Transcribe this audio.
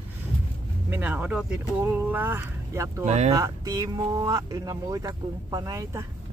Minä odotin Ullaa ja Timoa ynnä muita kumppaneita.